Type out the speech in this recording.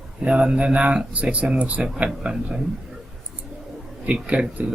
இதை வந்து நான் செக்ஷன் பாக்ஸை கட் பண்ணுறேன். டிக் எடுத்து.